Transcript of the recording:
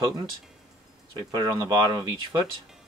Potent. So we put it on the bottom of each foot.